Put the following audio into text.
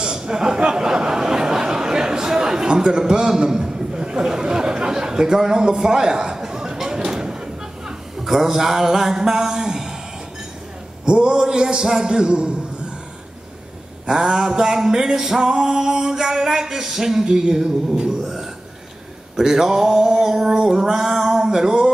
I'm going to burn them. They're going on the fire. 'Cause I like my, oh yes I do. I've got many songs I like to sing to you. But it all rolls around that old.